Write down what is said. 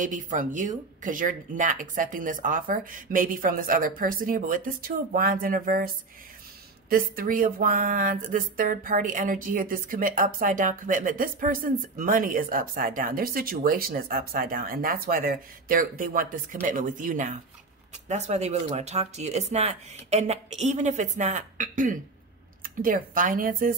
Maybe from you, because you're not accepting this offer, maybe from this other person here. But with this Two of Wands in reverse, this Three of Wands, this third party energy here, this upside down commitment, this person's money is upside down. Their situation is upside down. And that's why they want this commitment with you now. That's why they really want to talk to you. It's not, and even if it's not their finances,